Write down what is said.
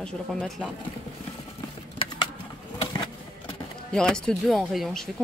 Je vais le remettre là. Il en reste deux en rayon. Je vais